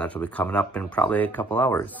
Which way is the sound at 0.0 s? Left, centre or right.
Centre.